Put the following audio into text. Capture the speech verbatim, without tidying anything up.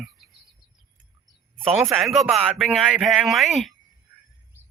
สองแสนกว่าบาทเป็นไงแพงไหม